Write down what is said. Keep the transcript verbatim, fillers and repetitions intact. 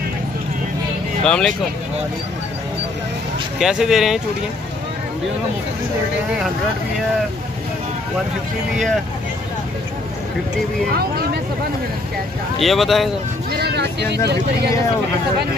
अस्सलाम वालेकुम, कैसे दे रहे हैं चूड़ियाँ? चूड़ियों का मुख्तलिफ रेट है, हंड्रेड भी है, वन फिफ्टी भी है, फिफ्टी भी है। ये बताएं सर। इसके अंदर फिफ्टी है और हंड्रेड।